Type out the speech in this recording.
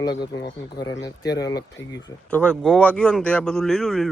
અલગ હતું આખું ઘર અને અત્યારે અલગ થઈ ગયું છે. તો ભાઈ, ગોવા ગયો ને ત્યાં બધું લીલું લીલું.